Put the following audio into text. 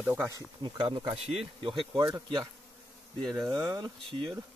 O caxilho, no cabo no caixilho, eu recorto aqui, ó. Beirando, tiro.